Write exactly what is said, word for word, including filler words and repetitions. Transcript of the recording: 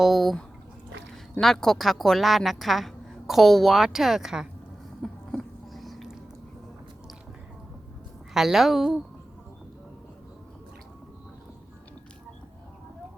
Not Coca-Cola นะคะ Cold water ค่ะ Hello.